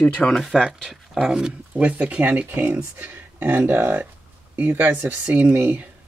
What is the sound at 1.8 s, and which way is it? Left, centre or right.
Speech, right.